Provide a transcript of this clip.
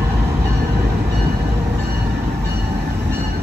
(no speech)